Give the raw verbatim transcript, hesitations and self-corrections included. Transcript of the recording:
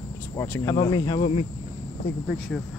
Just watching. How about me? How about me? Take a picture of.